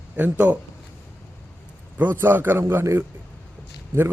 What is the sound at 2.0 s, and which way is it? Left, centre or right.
A man's voice, right.